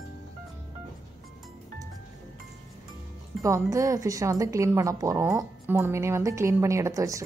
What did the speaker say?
இப்போ வந்து ஃபிஷ்ஷை வந்து க்ளீன் பண்ண போகிறோம். 3 மீனையும் வந்து க்ளீன் பண்ணி எடுத்து வச்சுருக்கேன்.